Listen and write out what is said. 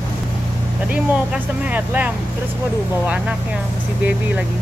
Tadi mau custom headlamp, terus waduh bawa anaknya masih baby lagi.